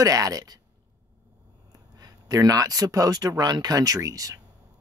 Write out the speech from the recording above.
At it. They're not supposed to run countries.